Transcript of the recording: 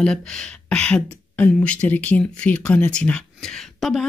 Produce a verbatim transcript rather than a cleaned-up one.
طلب أحد المشتركين في قناتنا. طبعا.